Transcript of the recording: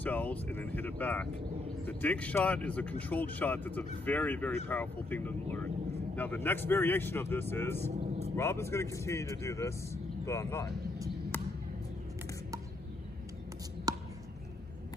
Ourselves and then hit it back. The dink shot is a controlled shot that's a very, very powerful thing to learn. Now the next variation of this is, Robin's going to continue to do this, but I'm not.